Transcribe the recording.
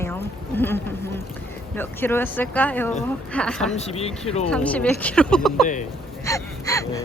몇 킬로였을까요? 31kg. 31kg. 했는데.